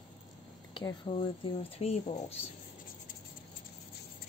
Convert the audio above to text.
Be careful with your three balls.